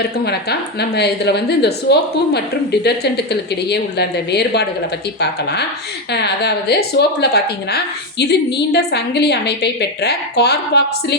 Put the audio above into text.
அனைவருக்கும் வணக்கம். நம்ம இதில் வந்து இந்த சோப்பு மற்றும் டிடர்ஜென்ட்டுகளுக்கு இடையே உள்ள அந்த வேறுபாடுகளை பற்றி பார்க்கலாம். அதாவது சோப்பில் பார்த்தீங்கன்னா இது நீண்ட சங்கிலி அமைப்பை பெற்ற கார்பாக்சிலிக்